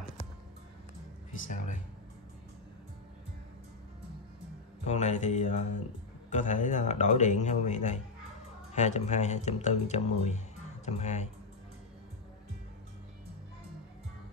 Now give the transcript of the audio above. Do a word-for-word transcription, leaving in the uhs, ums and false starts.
Phía sau đây. Con này thì uh, có thể là đổi điện ha quý vị, đây hai trăm hai mươi, hai trăm tư mươi, một trăm mười, một trăm hai mươi.